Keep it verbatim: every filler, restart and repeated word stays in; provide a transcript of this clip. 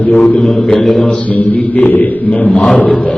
جوڑ کے مینوں کہن لگا، مسکین جی، ایہہ میں مار دتا۔